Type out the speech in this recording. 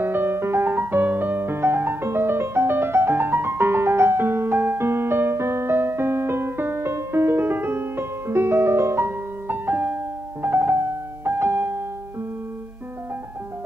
(no speech)